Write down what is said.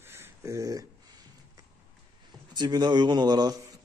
Cibinə uyğun olaraq.